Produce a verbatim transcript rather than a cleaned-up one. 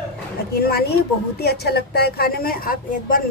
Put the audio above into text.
यकीन मानिए बहुत ही अच्छा लगता है खाने में। आप एक बार।